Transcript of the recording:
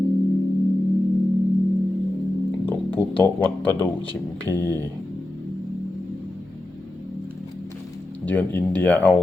หลวงปู่โตะวัดประดู่ฉิมพี เยือนอินเดียเอา